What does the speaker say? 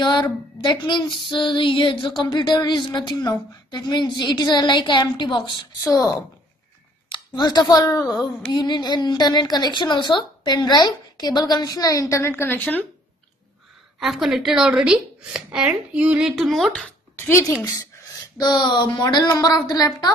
That means the computer is nothing now. That means it is like an empty box. So first of all, you need an internet connection also, pen drive, cable connection and internet connection. I have connected already. And you need to note three things: the model number of the laptop,